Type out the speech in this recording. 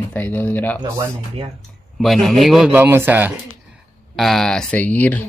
32 grados. La voy a negrear. Bueno, amigos, vamos a seguir.